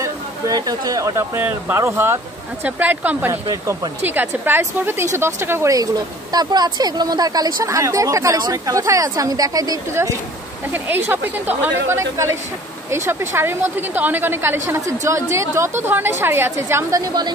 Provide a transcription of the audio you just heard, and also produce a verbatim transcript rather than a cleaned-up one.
এটা হচ্ছে ওটা আপনার বারো হাত। আচ্ছা, pride company. Pride company. ঠিক আছে, প্রাইস পড়বে তিনশো দশ টাকা করে এগুলো। তারপর আছে এগুলোর মধ্যে আর কালেকশন, আর দু একটা কালেকশন কোথায় আছে আমি দেখাই দিই একটু জাস্ট। দেখেন এই শপে কিন্তু অনেক অনেক কালেকশন, এই শপে শাড়ির মধ্যে কিন্তু অনেক অনেক কালেকশন আছে। যে যত ধরনের শাড়ি আছে, জামদানি বলেন।